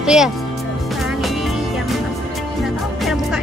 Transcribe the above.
Itu ya. Kan ini jam nggak tahu kira buka.